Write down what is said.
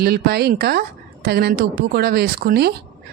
వెల్లుల్లిపాయ ఇంకా తగినంత ఉప్పు కూడా వేసుకుని.